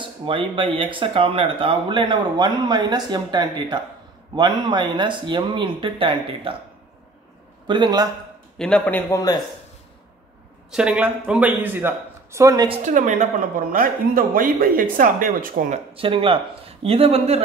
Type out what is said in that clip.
Y by எக்ஸை காமனாக எடுத்தா உள்ள என்ன ஒரு 1 minus m tan theta, 1 minus m into tan theta. புரியுதுங்களா என்ன பண்ணியிருக்கோம்னு? சரிங்களா? ரொம்ப ஈஸி தான். ஸோ நெக்ஸ்ட் நம்ம என்ன பண்ண போறோம்னா இந்த ஒய் பை எக்ஸை அப்படியே வச்சுக்கோங்க. சரிங்களா? இதை வந்து